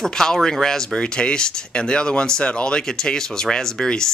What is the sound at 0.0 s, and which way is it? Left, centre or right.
Speech, centre.